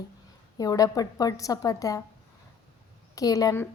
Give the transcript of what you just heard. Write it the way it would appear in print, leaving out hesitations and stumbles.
एवढ्या पटपट चपात्या केल्या.